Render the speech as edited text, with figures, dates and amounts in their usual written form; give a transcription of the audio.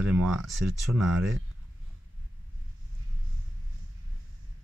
Andremo a selezionare.